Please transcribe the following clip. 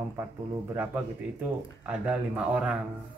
40 berapa gitu, itu ada 5 orang.